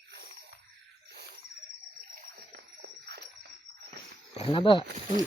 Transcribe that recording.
Naba.